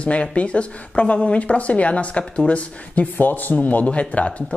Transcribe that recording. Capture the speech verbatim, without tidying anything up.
Megapixels, provavelmente para auxiliar nas capturas de fotos no modo retrato. Então,